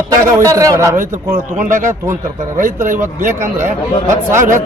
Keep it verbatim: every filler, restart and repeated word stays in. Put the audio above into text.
ಒಯ್ತಿರ್ತಾರ ರೈತರು, ತಗೊಂಡಾಗ ತೊಗೊಂತಿರ್ತಾರೆ. ರೈತರು ಇವತ್ತು ಬೇಕಂದ್ರೆ ಹತ್ತು ಸಾವಿರ.